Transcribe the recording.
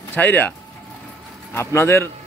ছাইরা আপনাদের।